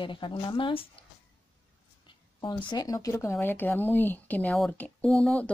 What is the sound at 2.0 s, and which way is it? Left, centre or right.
Speech, centre.